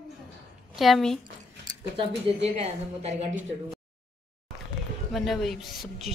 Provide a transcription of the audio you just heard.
क्या मी? चाबी दे दे, मैं तारी गाड़ी चढ़ूंगा। मैंने भाई सब्जी।